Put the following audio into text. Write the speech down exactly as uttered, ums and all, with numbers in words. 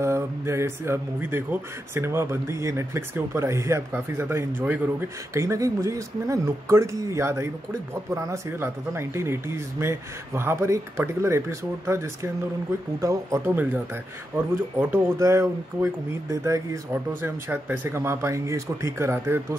Movie देखो, cinema बंदी, ये नेटफ्लिक्स के ऊपर आई है, आप काफ़ी ज़्यादा इन्जॉय करोगे। कहीं ना कहीं मुझे इसमें ना नुक्कड़ की याद आई। नुक्कड़ एक बहुत पुराना सीरियल आता था नाइनटीन एटीज़ में। वहाँ पर एक पर्टिकुलर एपिसोड था जिसके अंदर उनको एक टूटा हुआ ऑटो मिल जाता है और वो जो ऑटो होता है उनको एक उम्मीद देता है कि इस ऑटो से हम शायद पैसे कमा पाएंगे, इसको ठीक कराते हैं। तो।